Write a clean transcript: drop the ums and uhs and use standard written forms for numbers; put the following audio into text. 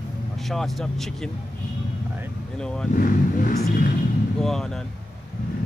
A shortage of chicken, right? You know, and we see it go on and.